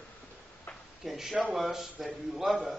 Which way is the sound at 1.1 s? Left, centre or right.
Centre.